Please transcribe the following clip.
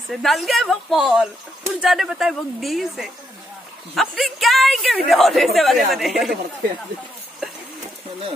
নালগে মোক পল সূৰ্যানে বাতাই মোক দিছে। আপুনি কাইকে ভিডিঅ' কৰিছে মানে।